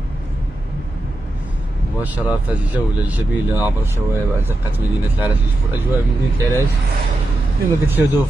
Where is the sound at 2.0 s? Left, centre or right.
Centre.